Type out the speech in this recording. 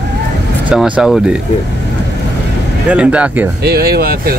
Sama Saudi. Inta akil. أيوه اكل.